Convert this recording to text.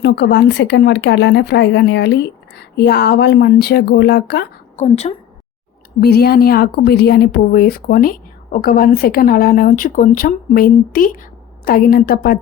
ఒక 1 సెకండ్ వరకు అలానే ఫ్రై కానివ్వాలి. ఈ ఆవాలు మంచిగా గోలాక కొంచెం బిర్యానీ ఆకు, బిర్యానీ పువ్వు వేసుకొని ఒక 1 సెకండ్ అలానే ఉంచి కొంచెం మెంతి, తగినంత.